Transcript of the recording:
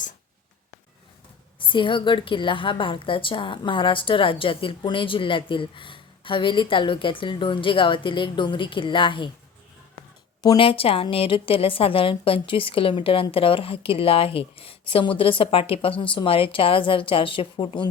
सिंहगड किल्ला हा भारताच्या महाराष्ट्र राज्यातील पुणे जिल्ह्यातील हवेली तालुक्यातील डोणजे गावातील एक डोंगरी किल्ला आहे. पुण्याच्या नैऋत्येला साधारण 25 किलोमीटर अंतरावर हा किल्ला आहे. समुद्रसपाटीपासून सुमारे 4400 फूट.